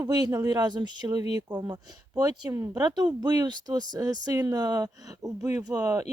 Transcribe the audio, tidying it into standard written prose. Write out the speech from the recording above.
Вигнали разом з чоловіком. Потім братовбивство, син вбив.